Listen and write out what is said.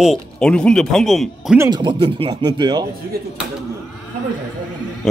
아니 근데 방금 그냥 잡았는데 났는데요? 네, 질개 쪽 잘 잡으면 탑을 잘 사셨네.